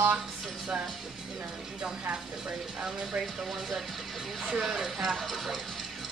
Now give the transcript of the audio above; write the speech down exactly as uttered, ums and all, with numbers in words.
Blocks is that, you know, you don't have to break. I only break the ones that you should or have to break.